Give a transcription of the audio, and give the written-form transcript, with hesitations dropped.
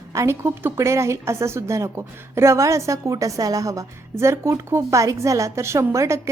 आणि खूप तुकडे राहील असा सुद्धा नको. रवाळ असा कूट असायला हवा. जर कूट खूप बारीक झाला तर 100%